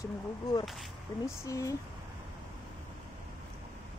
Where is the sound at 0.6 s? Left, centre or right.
Centre.